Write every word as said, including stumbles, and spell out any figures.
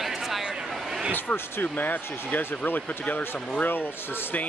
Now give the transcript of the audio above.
Get too tired. These first two matches, you guys have really put together some real sustained.